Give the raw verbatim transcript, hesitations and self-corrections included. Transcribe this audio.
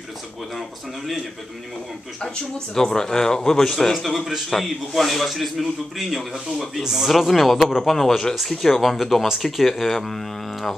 Перед собой данного постановления, поэтому не могу вам точно. А чому це? Добре, е, вибачте. Потому что вы пришли, Так. и буквально я вас через минуту принял и готов ответить на ваши Зрозуміло, добре, пане Олеже, скільки вам відомо, скільки ем,